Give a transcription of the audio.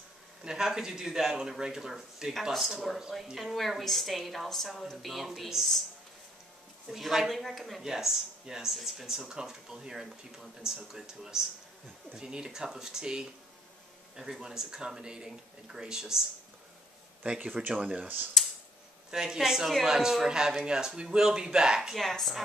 Now, how could you do that on a regular big bus tour? Absolutely. And where we stayed also, the B&Bs. We highly recommend it. Yes, yes, it's been so comfortable here and people have been so good to us. If you need a cup of tea, everyone is accommodating and gracious. Thank you for joining us. Thank you so much for having us. We will be back. Yes.